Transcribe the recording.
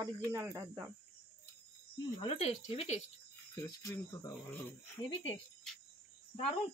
অরিজিনালটার দাম। ভালো taste, heavy taste. Fresh cream তো তাও ভালো। হেভি টেস্ট, দারুণ।